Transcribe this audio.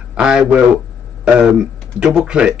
I will double click.